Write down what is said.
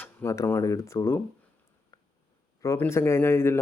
മാത്രമാണ് എടുത്തുള്ളൂ. റോബിൻസൺ കഴിഞ്ഞാൽ ഇതിൽ.